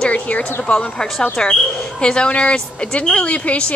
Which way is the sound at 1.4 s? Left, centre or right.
Left.